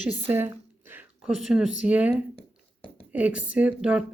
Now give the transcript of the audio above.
İse kosinüs y eksi 4.